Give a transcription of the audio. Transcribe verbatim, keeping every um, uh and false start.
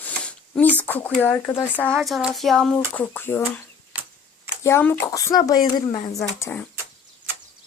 Mis kokuyor arkadaşlar. Her taraf yağmur kokuyor. Yağmur kokusuna bayılırım ben zaten.